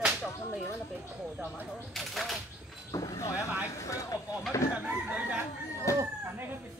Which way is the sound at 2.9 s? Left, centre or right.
Left.